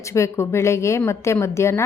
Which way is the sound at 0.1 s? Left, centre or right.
Left.